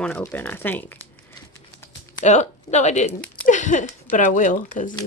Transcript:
Want to open, I think. Oh, no, I didn't. But I will, because